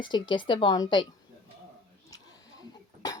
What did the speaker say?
Stick చేస్తే బాగుంటాయి.